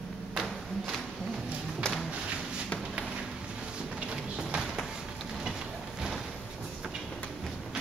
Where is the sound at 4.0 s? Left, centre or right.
Centre.